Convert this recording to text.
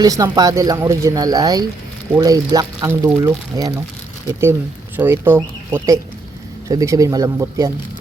Release ng paddle, ang original ay kulay black ang dulo. Ayan, oh, itim. So ito puti. So ibig sabihin malambot yan.